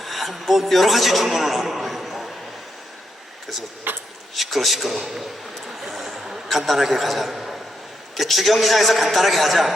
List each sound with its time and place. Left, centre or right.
0.0 s a man's voice: centre
3.9 s speech: right
4.4 s a sound: centre
6.2 s a man's voice: centre
7.3 s a sound: centre
8.1 s a man's voice: centre